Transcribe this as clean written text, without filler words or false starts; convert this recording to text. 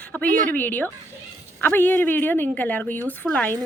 അപ്പോൾ ഈ ഒരു വീഡിയോ നിങ്ങൾക്ക് എല്ലാവർക്കും യൂസ്ഫുൾ ആയെന്ന്.